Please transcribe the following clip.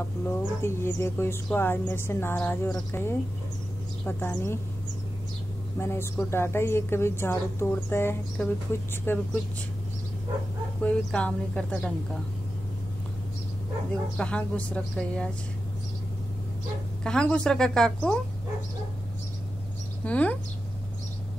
आप लोग। तो ये देखो इसको आज मेरे से नाराज हो रखा है, पता नहीं मैंने इसको डांटा। ये कभी झाड़ू तोड़ता है, कभी कुछ कभी कुछ, कोई भी काम नहीं करता ढंग का। देखो कहाँ घुस रखा है आज, कहाँ घुस रखा काकू?